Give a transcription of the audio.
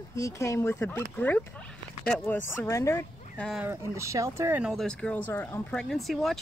He came with a big group that was surrendered in the shelter, and all those girls are on pregnancy watch.